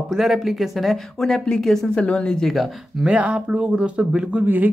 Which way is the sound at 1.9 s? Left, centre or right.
Left.